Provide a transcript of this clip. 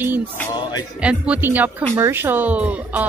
Oh, I see. And putting up commercial.